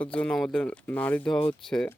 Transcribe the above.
তার জন্য আমাদের নাড়ি দেওয়া হচ্ছে।